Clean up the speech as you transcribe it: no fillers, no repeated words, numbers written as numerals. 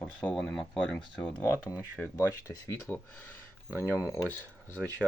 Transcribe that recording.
Форсованим акваріум з СО2, тому що, як бачите, світло на ньому ось звичайне.